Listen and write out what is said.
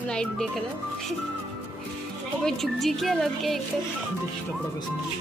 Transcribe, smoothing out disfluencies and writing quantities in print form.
Night देख रहा है। अबे चुप जी क्या लग गया एक तो। देखिए कपड़ा कैसे।